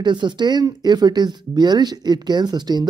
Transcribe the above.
It is sustained. If it is bearish, it can sustain.